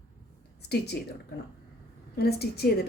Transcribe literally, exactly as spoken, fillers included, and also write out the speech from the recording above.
Stitch ചെയ്ത് കൊടുക്കണം. അങ്ങനെ സ്റ്റിച്ച് ചെയ്തിട്ട്.